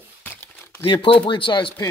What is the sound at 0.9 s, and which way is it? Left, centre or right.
Speech, left.